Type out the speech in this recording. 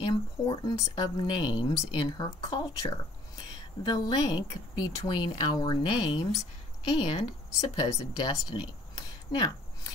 Importance of names in her culture, the link between our names and supposed destiny. Now,